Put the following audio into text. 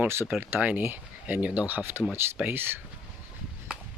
Super tiny and you don't have too much space.